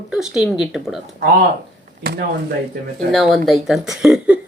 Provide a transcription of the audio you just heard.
ಸ್ಟೀಮ್ಗೆ ಇಟ್ಟು ಬಿಡೋದು. ಆರ್ ಇನ್ನ ಒಂದೈತೆ ಮೆಥಡ್. ಇನ್ನ ಒಂದೈತಂತೆ.